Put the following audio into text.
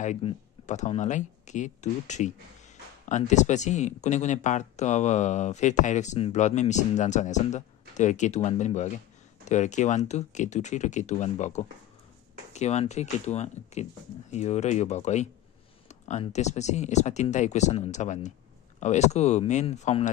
Iodine पठाउनलाई K23। अनि त्यसपछि कुनै कुनै पार्ट त अब फेरि थाइरोक्सिन ब्लडमै मिसिन जान्छ भनेको छ नि त, त्यो भएर K21 पनि भयो क्या। त्यो भएर K12, K23 र K21 भएको, K13, K21, के यो र यो भएको है। अनि त्यसपछि यसमा तिनवटा इक्वेसन हुन्छ भन्ने। अब यसको मेन फर्मुला।